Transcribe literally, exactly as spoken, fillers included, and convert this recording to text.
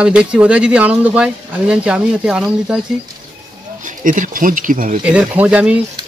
আমি দেখছি ওরা যদি আনন্দ পায়, আমি জানছি আমি এতে আনন্দিত আছি। এদের খোঁজ কিভাবে? এদের খোঁজ আমি।